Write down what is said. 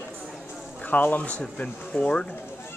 Columns have been poured.